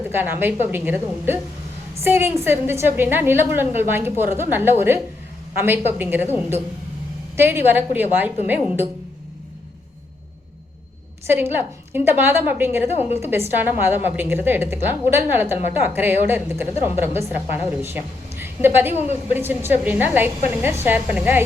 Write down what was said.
அதுக்கான அமைப்பு அப்படிங்கிறது உண்டு. சேவிங்ஸ் இருந்துச்சு அப்படின்னா நிலபுலன்கள் வாங்கி போகிறதும் நல்ல ஒரு அமைப்பு அப்படிங்கிறது உண்டு. தேடி வரக்கூடிய வாய்ப்புமே உண்டு. சரிங்களா? இந்த மாதம் அப்படிங்கிறது உங்களுக்கு பெஸ்ட்டான மாதம் அப்படிங்கிறத எடுத்துக்கலாம். உடல் நலத்தில் மட்டும் அக்கறையோடு இருந்துக்கிறது ரொம்ப ரொம்ப சிறப்பான ஒரு விஷயம். இந்த பதிவு உங்களுக்கு பிடிச்சிருந்துச்சு அப்படின்னா லைக் பண்ணுங்கள், ஷேர் பண்ணுங்கள்.